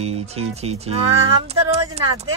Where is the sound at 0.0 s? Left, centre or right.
Right.